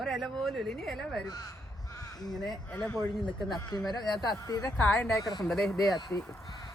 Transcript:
ഒരില പോലും ഇല്ല. ഇനി ഇല വരും. ഇങ്ങനെ ഇല പൊഴിഞ്ഞ് നിൽക്കുന്ന അത്തിമരം. അതിനകത്ത് അത്തിയുടെ കായ ഉണ്ടായി കിടക്കുന്നുണ്ട്. ദേ അത്തി.